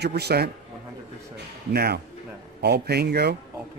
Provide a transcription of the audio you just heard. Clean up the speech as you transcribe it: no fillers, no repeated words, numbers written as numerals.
100%. 100%. Now. Now. All pain go. All pain.